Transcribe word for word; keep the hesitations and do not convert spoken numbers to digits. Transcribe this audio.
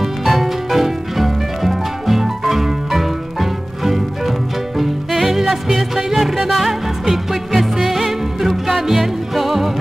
En las fiestas y las remadas mi cueca es embrujamiento.